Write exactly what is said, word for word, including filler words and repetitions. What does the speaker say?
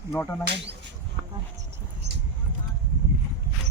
নটা নাগাদ। আচ্ছা, ঠিক আছে।